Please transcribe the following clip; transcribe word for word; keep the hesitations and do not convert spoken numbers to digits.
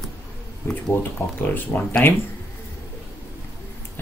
which both occurs one time.